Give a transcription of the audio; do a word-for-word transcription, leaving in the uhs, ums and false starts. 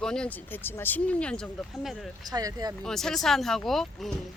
년 됐지만 십육 년 정도 판매를 자유 대한민국 어, 생산하고 음,